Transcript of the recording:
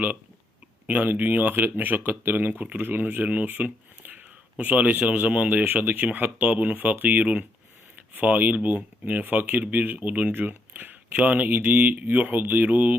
Yani dünya ahiret meşakkatlerinden kurtuluş onun üzerine olsun. Musa Aleyhisselam zamanında yaşadı. Kim? Hattabun fakirun. Fail bu. Fakir bir oduncu. Kâne idi yuhdiru.